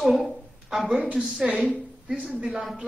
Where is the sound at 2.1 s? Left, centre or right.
Centre.